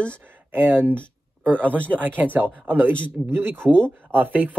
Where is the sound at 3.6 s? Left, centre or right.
Centre.